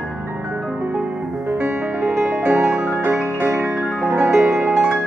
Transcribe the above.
(no speech)